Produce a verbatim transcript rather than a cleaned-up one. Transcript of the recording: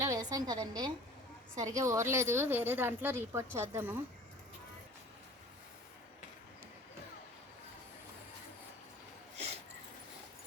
వేసాం కదండి, సరిగా ఊరలేదు, వేరే దాంట్లో రీపోర్ట్ చేద్దాము.